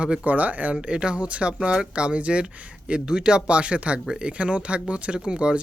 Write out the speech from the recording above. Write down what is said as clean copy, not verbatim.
করা। অ্যান্ড এটা হচ্ছে আপনার কামিজের এই দুইটা পাশে থাকবে, এখানেও থাকবে হচ্ছে এরকম।